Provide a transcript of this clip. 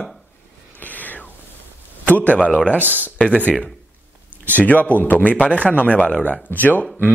¿Tú te valoras? Es decir, si yo apunto, mi pareja no me valora, yo